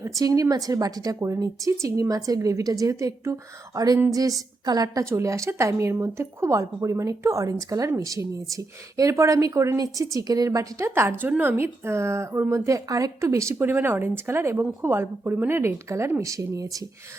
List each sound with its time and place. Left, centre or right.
0.2 s a woman's voice: right
5.0 s a woman's voice: right